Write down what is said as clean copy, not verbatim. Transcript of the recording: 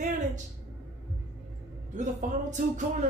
Advantage through the final two corners.